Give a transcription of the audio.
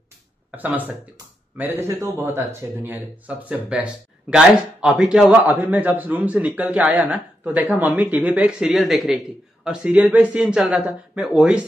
आप समझ सकते हो, मेरे जैसे तो बहुत अच्छे हैं, दुनिया के सबसे बेस्ट। गाइस अभी क्या हुआ, अभी मैं जब रूम से निकल के आया ना तो देखा मम्मी टीवी पे एक सीरियल देख रही थी और सीरियल पे सीन चल रहा था। मैं वही।